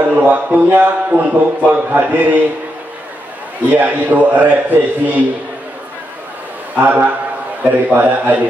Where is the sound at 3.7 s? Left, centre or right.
Right.